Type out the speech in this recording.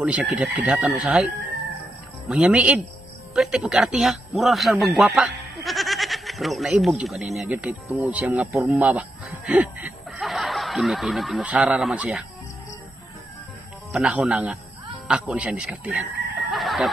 Ni siya kidhat-kidhatan usahay. Mangyamiid. Pwerte pagkaartiha, mura sa magwapa. Pero naibog jud kanina gyud kay tungod siya mga porma ba. Kini kay nag-inusara raman siya. Panahon na nga ako ni siya diskartehan. Kaya.